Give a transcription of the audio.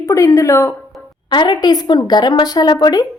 ఇప్పుడు ఇందులో అర టీ స్పూన్ గరం మసాలా పొడి,